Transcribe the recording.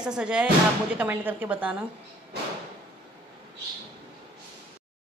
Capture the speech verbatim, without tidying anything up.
सजा है आप मुझे कमेंट करके बताना।